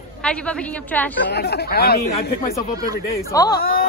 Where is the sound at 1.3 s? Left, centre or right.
Left.